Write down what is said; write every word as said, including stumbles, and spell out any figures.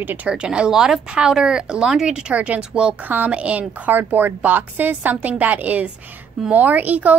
Detergent. A lot of powder laundry detergents will come in cardboard boxes, something that is more eco.